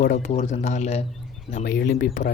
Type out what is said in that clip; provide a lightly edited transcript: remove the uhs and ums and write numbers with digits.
போகிறதுனால நம்ம எழும்பி.